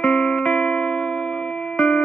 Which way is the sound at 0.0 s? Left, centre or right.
Centre.